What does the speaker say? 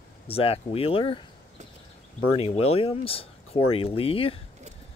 Zack Wheeler, Bernie Williams, Corey Lee.